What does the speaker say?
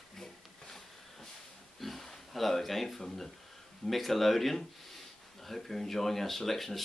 Hello again from the Michelodeon. I hope you're enjoying our selection of